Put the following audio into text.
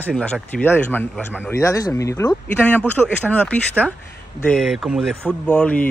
Hacen las actividades, las manualidades del miniclub, y también han puesto esta nueva pista de como de fútbol.